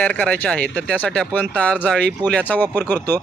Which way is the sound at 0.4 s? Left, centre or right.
Left.